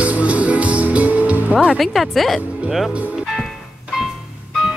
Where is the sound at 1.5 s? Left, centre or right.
Centre.